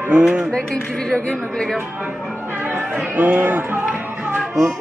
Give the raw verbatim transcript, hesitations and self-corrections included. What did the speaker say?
Daí tem de videogame, que legal.